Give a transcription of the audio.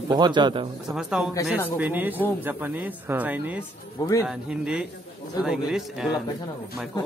बहुत ज़्यादा। समझता हूँ मैं Spanish, Japanese, Chinese and Hindi, English and my.